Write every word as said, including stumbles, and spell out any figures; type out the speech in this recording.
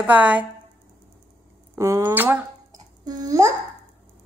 Bye. Mwah. Mwah.